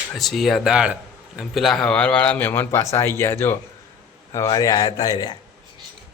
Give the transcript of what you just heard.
પછી આ દાળ. અને પેલા હવારવાળા મહેમાન પાછા આવી ગયા. જો, હવારે આયા તા રહ્યા.